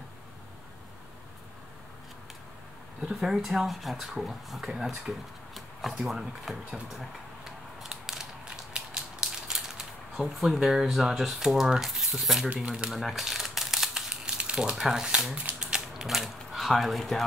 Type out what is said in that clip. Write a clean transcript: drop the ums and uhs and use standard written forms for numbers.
Is it a fairy tale? That's cool. Okay, that's good. I do want to make a fairy tale deck. Hopefully there's just 4 Suspender Demons in the next 4 packs here, but I highly doubt.